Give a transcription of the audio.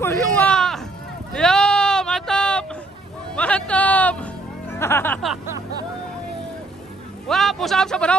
Wah. Yo, mantap. Mantap. Wah, push up sabaraha?